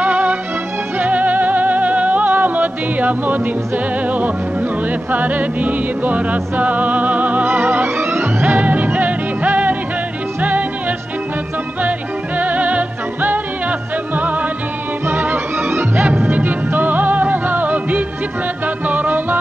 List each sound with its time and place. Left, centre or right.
0.0 s music: right
12.4 s music: right
15.2 s music: right
16.3 s music: right